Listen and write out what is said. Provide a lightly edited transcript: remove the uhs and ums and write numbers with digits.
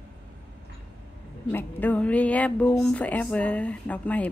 Magnolia bloom forever ดอกไม้